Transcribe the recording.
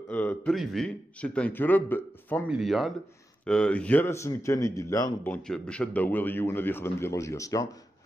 privé, c'est un club familial. Gar-asen kan i yella, donc bac ad d-tawiḍ yiwen ad yexdem di la JSK.